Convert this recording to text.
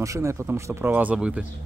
Машиной, потому что права забыты.